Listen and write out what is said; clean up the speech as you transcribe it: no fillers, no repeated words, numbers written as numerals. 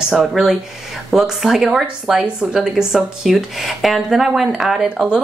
So it really looks like an orange slice, which I think is so cute. And then I went and added a little